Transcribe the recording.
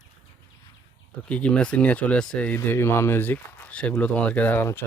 তো কী কী মেশিন নিয়ে চলে এসেছে এই দেবী মা মিউজিক, সেগুলো তোমাদেরকে দেখানোর চেষ্টা।